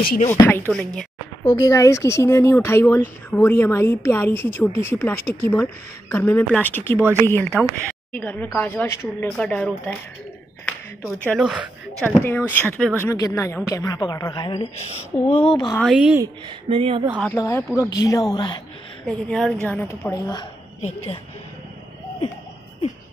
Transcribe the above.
किसी ने उठाई तो नहीं है। ओके गाइस, किसी ने नहीं उठाई बॉल। वो रही हमारी प्यारी सी छोटी सी प्लास्टिक की बॉल। घर में मैं प्लास्टिक की बॉल से ही खेलता हूँ। घर में कांच वाँच टूटने का डर होता है। तो चलो चलते हैं उस छत पे। बस मैं गिर ना जाऊँ, कैमरा पकड़ रखा है मैंने। ओ भाई, मैंने यहाँ पे हाथ लगाया, पूरा गीला हो रहा है। लेकिन यार जाना तो पड़ेगा, देखते हैं।